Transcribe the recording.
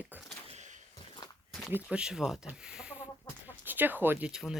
Відпочивати. Ще ходять вони.